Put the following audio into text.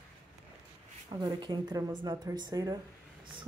Agora aqui entramos na terceira.